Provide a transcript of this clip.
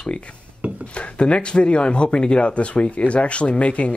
Week. The next video I'm hoping to get out this week is actually making